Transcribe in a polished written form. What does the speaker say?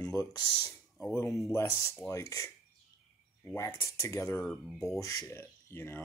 Looks a little less like whacked together bullshit, you know?